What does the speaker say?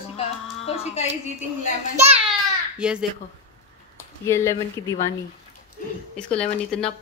Koshika is eating lemon. Yes, देखो ये lemon की दीवानी, इसको लेमन इतना।